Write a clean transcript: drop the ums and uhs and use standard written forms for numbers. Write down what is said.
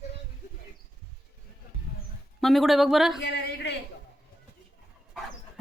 Mummy कुठे बघ बरं.